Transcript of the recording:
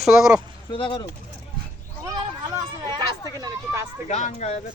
সোজা করো। সোজা করো। ভালো আছে। কাছ থেকে নেন, একটু কাছ থেকে।